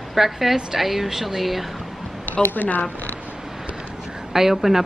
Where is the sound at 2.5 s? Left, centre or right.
Left.